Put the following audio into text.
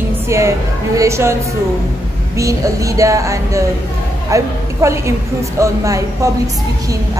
Here in relation to being a leader, and I equally improved on my public speaking.